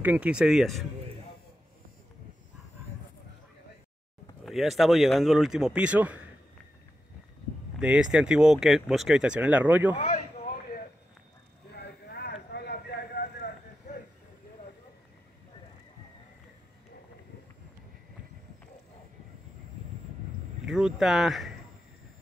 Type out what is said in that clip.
En 15 días. Ya estamos llegando al último piso de este antiguo bosque habitacional El Arroyo. Ruta.